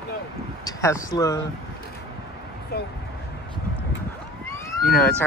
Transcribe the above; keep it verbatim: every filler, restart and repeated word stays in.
Tesla. You know, it's our